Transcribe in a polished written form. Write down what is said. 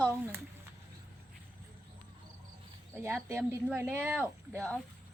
ซองหนึ่ง ป้ายาเตรียมดินไว้แล้ว เดี๋ยวเอา